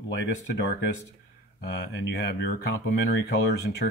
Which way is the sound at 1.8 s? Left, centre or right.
Left.